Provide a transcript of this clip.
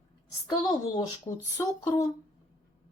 столову ложку цукру.